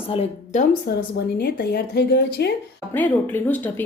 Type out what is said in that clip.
મસાલો એકદમ સરસ બનીને તૈયાર થઈ ગયો છે. આપણે રોટલીનું સ્ટફિંગ.